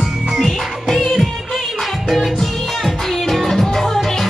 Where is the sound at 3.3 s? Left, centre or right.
Centre.